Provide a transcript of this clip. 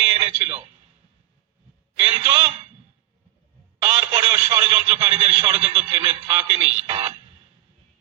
এনেছিল। কিন্তু তারপরেও ষড়যন্ত্রকারীদের ষড়যন্ত্র থেমে থাকেনি।